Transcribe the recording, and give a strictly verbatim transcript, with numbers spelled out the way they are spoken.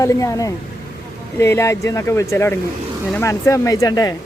ഞാനേ ലൈല അജ്ജ് എന്നൊക്കെ വിളിച്ചാൽ തുടങ്ങി. നിന്നെ മനസ്സ് സമ്മതിച്ചണ്ടേ.